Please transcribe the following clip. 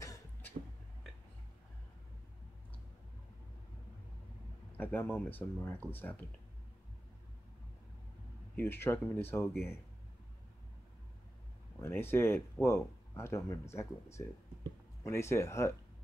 At that moment, something miraculous happened. He was trucking me this whole game. When they said, well, I don't remember exactly what they said. When they said hut,